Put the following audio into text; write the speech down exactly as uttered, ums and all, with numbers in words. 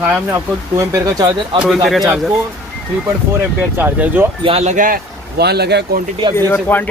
हमने आपको to ampere का चार्जर, अब टू एम्पेयर का चार्जर, आपको three point four ampere charger जो यहाँ लगा है वहाँ लगा है, क्वांटिटी आप देख सकते हैं।